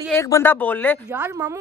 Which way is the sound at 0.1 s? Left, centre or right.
Centre.